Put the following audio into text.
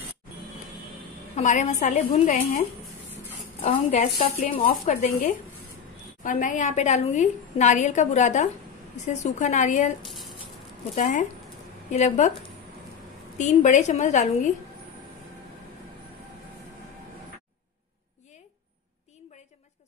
हमारे मसाले भुन गए हैं। अब हम गैस का फ्लेम ऑफ कर देंगे और मैं यहाँ पे डालूंगी नारियल का बुरादा। इसे सूखा नारियल होता है, ये लगभग 3 बड़े चम्मच डालूंगी। ये 3 बड़े चम्मच।